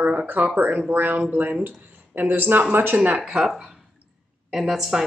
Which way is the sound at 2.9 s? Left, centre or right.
Right.